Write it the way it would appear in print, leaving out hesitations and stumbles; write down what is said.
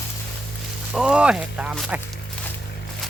โอ้ย ตามไป.